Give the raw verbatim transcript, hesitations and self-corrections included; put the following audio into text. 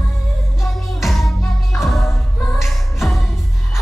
Let me ride, let me all my life.